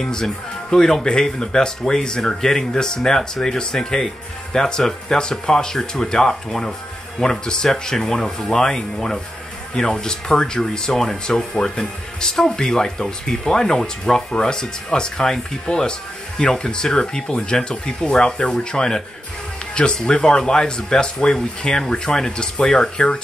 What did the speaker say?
And really don't behave in the best ways and are getting this and that. So they just think, hey, that's a posture to adopt, one of deception, one of lying, one of, you know, just perjury, so on and so forth. And just don't be like those people. I know it's rough for us. It's us kind people, us, you know, considerate people and gentle people. We're out there, we're trying to just live our lives the best way we can. We're trying to display our character.